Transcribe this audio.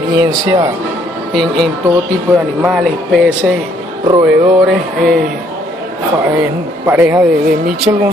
Experiencia en todo tipo de animales, peces, roedores, pareja de Michel.